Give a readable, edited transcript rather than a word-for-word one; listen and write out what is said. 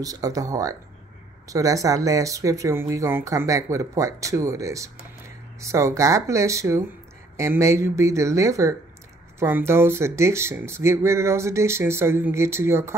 Of the heart. So that's our last scripture, and we're going to come back with a part 2 of this. So God bless you, and may you be delivered from those addictions. Get rid of those addictions so you can get to your